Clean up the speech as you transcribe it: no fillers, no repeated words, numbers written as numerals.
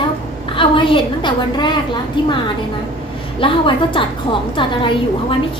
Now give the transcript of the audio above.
ฮาวายเห็นตั้งแต่วันแรกแล้วที่มาเนี่ยนะ แล้วฮาวายก็จัดของจัดอะไรอยู่ฮาวายไม่